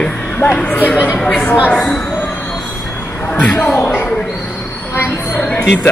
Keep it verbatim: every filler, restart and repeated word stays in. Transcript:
But same with the Christmas. Tita.